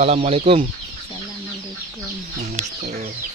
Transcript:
Assalamualaikum. Assalamualaikum. Nah, itu.